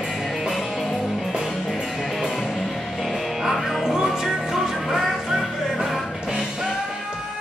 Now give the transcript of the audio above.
I'm your hoochie coochie master, baby.